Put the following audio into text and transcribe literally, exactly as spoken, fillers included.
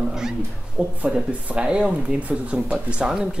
An die Opfer der Befreiung, in dem Fall sozusagen Partisanenkrieg.